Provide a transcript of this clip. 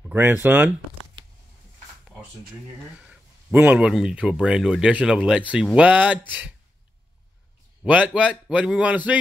My grandson. Austin Jr. here. We want to welcome you to a brand new edition of Let's See What. What do we want to see?